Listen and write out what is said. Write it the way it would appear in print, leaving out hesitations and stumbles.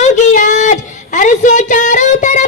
होगी आज, अरे सो चारों तरफ।